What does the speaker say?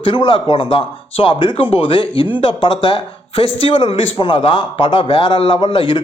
திருவிழா கோலம் தான். ஸோ அப்படி இருக்கும்போது இந்த படத்தை ஃபெஸ்டிவல் ரிலீஸ் பண்ணாதான் படம் வேற லெவலில் இருக்கும்.